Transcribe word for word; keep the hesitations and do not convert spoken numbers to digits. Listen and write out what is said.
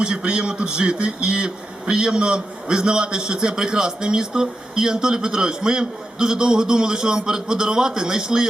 Приємно тут жити і приємно визнавати, що це прекрасне місто. І, Анатолій Петрович, ми дуже довго думали, що вам подарувати, знайшли.